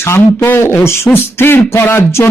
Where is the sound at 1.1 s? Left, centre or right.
Left.